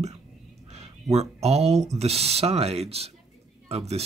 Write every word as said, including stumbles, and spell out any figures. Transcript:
Where all the sides of this